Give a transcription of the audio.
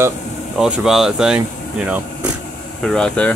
Up, ultraviolet thing, you know, put it right there.